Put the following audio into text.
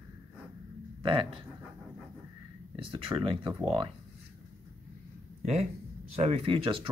That is the true length of Y. Yeah? So if you just